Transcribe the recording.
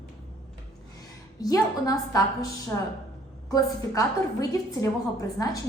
Є у нас також класифікатор видів цільового призначення.